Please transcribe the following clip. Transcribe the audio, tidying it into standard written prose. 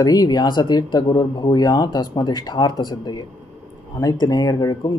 ஸ்ரீ வியாசதீர்த்த குருர் பூயா தஸ்மதிஷ்டார்த்த சித்தையே. அனைத்து நேயர்களுக்கும்